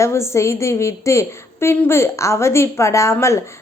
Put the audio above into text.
செய்துவிட்டு பின்பு அவதிப்படாமல்.